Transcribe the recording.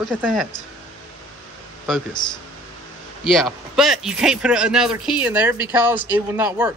Look at that. Focus. Yeah, but you can't put another key in there because it will not work.